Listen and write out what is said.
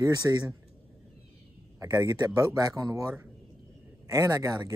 Deer season. I got to get that boat back on the water, and I got to get